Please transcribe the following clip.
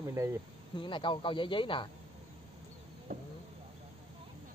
Mini. Cái này câu câu dễ dí nè.